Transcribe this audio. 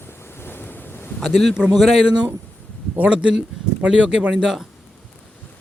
അതിൽ പ്രമുഖരായിരുന്നു ഓളത്തിൽ പള്ളിയൊക്കെ പണിത.